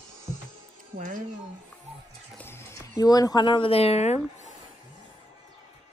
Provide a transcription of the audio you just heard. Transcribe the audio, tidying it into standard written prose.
Wow. You and Juan over there.